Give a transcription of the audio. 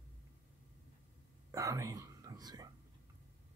How do you, let's see.